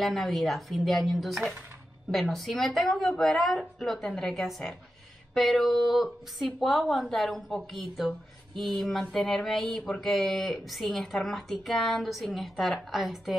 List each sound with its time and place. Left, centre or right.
0.0 s speech: centre